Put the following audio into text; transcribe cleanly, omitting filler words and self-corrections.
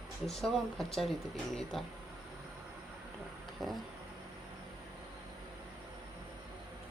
서반 밭자리들입니다. 이렇게.